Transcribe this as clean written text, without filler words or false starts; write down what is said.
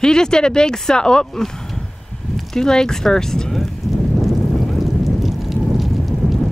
He just did a big oh, do legs first.